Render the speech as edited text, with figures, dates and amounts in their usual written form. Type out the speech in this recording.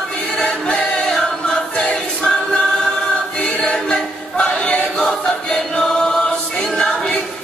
Δείρε με, άμα θέλεις μάνα, δείρε με, πάλι εγώ θα βγαίνω στην αυλή.